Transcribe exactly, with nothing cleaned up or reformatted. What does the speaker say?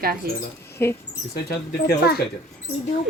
आहे. दिसायला दिसायला छान, ते ठेवायचं काय त्यात?